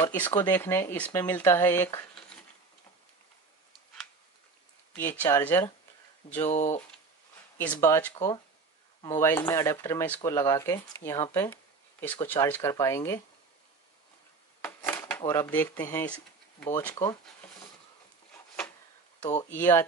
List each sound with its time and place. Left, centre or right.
0.0 s speech: centre
4.9 s speech: centre
6.4 s speech: left
7.5 s speech: centre
14.6 s speech: centre
19.5 s speech: centre